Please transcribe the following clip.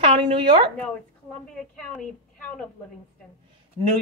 County, New York? No, it's Columbia County, town of Livingston. New